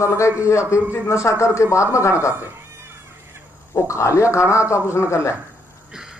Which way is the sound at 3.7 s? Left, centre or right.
Left.